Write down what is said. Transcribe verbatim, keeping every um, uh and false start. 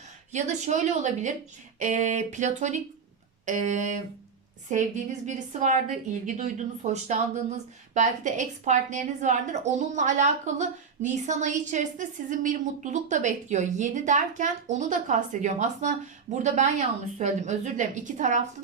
Ya da şöyle olabilir, e, platonik e, sevdiğiniz birisi vardır, ilgi duyduğunuz, hoşlandığınız, belki de ex partneriniz vardır. Onunla alakalı Nisan ayı içerisinde sizin bir mutluluk da bekliyor. Yeni derken onu da kastediyorum. Aslında burada ben yanlış söyledim, özür dilerim. İki taraflı.